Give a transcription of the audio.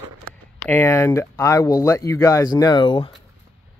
And I will let you guys know.